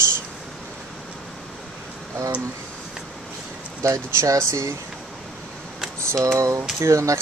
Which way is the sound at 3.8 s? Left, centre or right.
Right.